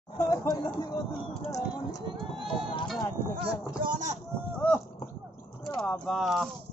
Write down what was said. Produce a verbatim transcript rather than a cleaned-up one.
ବାବା।